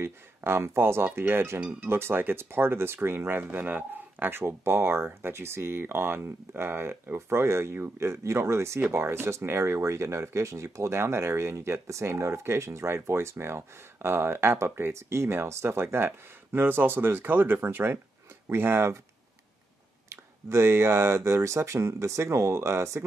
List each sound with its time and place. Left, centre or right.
0.0 s speech: right
1.0 s speech: right
1.6 s speech: centre
1.9 s speech: right
20.1 s speech: right